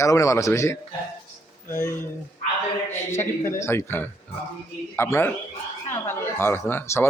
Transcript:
কার অভিনয় ভালো আছে বেশি? এই শাকিব খানের। শাকিব খান। আপনার ভালো আছে না সবার?